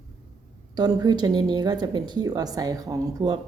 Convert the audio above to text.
ต้นพืชชนิดนี้ก็จะเป็นที่อยู่อาศัยของพวก